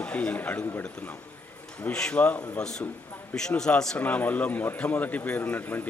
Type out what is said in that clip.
అడుగు పెడుతున్నాం. విశ్వవసు, విష్ణు సహస్రనామాల్లో మొట్టమొదటి పేరున్నటువంటి.